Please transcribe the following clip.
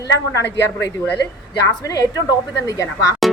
എല്ലാം കൊണ്ടാണ് TRP rate കൂടുതൽ. ജാസ്മിന് ഏറ്റവും ടോപ്പിൽ തന്നെ നിൽക്കാൻ. അപ്പോൾ.